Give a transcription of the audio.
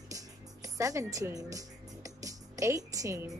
17, 18.